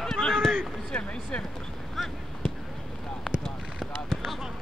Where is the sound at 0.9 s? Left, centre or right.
Left.